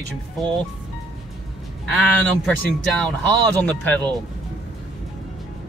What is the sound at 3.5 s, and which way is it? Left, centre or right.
Speech, centre.